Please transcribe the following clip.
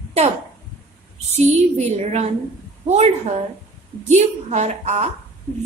तब she will run, hold her, give her a